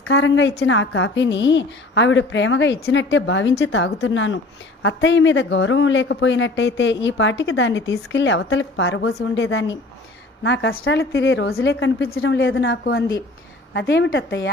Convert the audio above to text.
తిరస్కారంగా ఇచ్చిన ఆ కాఫీని ఆవిడ ప్రేమగా ఇచ్చినట్టే భావించి తాగుతున్నాను. అత్తయ్య మీద గౌరవం లేకపోయినట్టయితే ఈ పాటికి దాన్ని తీసుకెళ్లి అవతలకు పారబోసి ఉండేదాన్ని. నా కష్టాలు తీరే రోజులే కనిపించడం లేదు నాకు అంది. అదేమిటత్తయ్య?